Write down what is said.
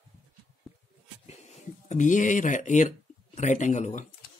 अब ये right angle होगा।